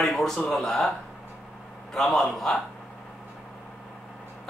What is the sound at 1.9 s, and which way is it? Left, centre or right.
Speech, centre.